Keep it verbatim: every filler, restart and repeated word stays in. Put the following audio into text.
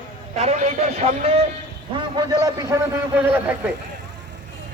কারণ এইটার সামনে দুই উপজেলা, পিছনে দুই উপজেলা থাকবে।